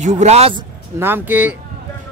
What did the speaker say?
युवराज नाम के।